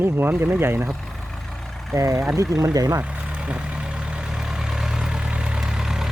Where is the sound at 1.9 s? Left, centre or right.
Right.